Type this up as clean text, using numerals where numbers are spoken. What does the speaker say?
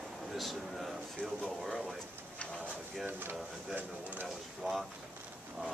Missing the field goal early, again, and then the one that was blocked.